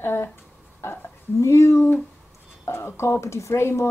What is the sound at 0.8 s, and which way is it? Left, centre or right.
A woman's voice, left.